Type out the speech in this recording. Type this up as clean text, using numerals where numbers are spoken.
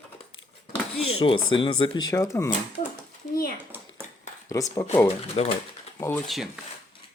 Що, сильно запечатано? О, ні. Розпаковуй, давай. Молодчинка.